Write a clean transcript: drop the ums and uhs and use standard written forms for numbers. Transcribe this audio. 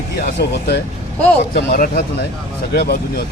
की असं होत आहे. हो. फक्त मराठाच नाही, सगळ्या बाजूनी होत.